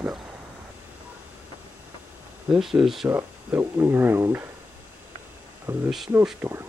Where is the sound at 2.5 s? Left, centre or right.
Centre.